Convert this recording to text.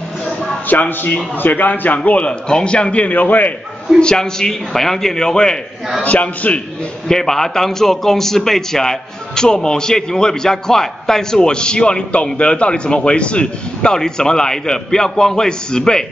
相吸。所以刚刚讲过了，同向电流会相吸，反向电流会相斥，可以把它当做公式背起来，做某些题目会比较快。但是我希望你懂得到底怎么回事，到底怎么来的，不要光会死背。